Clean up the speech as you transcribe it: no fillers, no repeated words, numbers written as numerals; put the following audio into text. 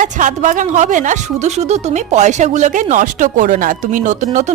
ছাদ বাগান হবে না, শুধু শুধু তুমি পয়সাগুলোকে নষ্ট করো না। তুমি নতুন নতুন।